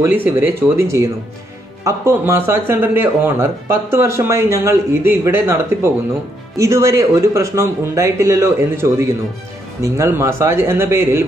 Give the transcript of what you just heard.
Police ഇവരെ ചോദ്യം ചെയ്യുന്നു. അപ്പോൾ മസാജ് സെന്ററിന്റെ ഓണർ 10 വർഷമായി ഞങ്ങൾ ഇത് ഇവിടെ നടത്തിപ്പോകുന്നു, ഇതുവരെ ഒരു പ്രശ്നവും ഉണ്ടായിട്ടില്ലല്ലോ എന്ന് ചോദിക്കുന്നു. നിങ്ങൾ മസാജ് എന്ന പേരിൽ